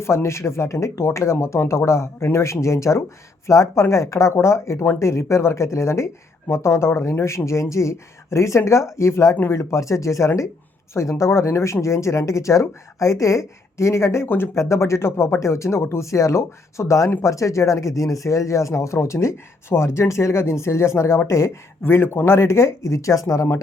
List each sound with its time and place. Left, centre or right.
0.0 s speech: left
14.5 s speech: left
21.8 s speech: left